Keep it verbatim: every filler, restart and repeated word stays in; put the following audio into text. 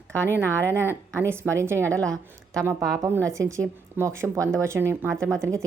కానీ నారాయణ అని స్మరించిన ఎడల తమ పాపం నశించి మోక్షం పొందవచ్చునని మాత్రం అతనికి.